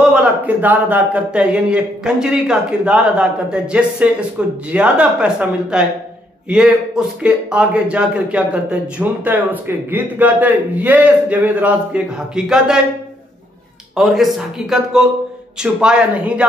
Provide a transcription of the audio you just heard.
वाला किरदार अदा करता है, यानी एक कंजरी का किरदार अदा करता है, जिससे इसको ज्यादा पैसा मिलता है, ये उसके आगे जाकर क्या करता है, झूमता है और उसके गीत गाता है। ये इस जावेद राज की एक हकीकत है और इस हकीकत को छुपाया नहीं जा।